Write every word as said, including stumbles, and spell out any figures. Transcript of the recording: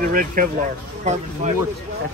The red Kevlar, carbon fiber.